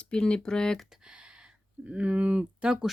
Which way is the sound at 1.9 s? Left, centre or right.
Right.